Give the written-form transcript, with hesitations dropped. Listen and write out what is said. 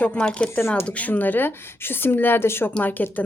Şok Market'ten aldık şunları. Şu simliler de Şok Market'ten.